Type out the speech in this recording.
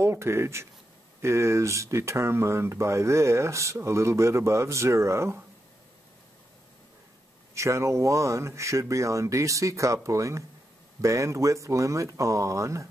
Voltage is determined by this, a little bit above zero. Channel 1 should be on DC coupling, bandwidth limit on.